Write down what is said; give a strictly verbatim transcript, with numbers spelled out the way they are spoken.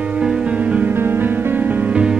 (no speech)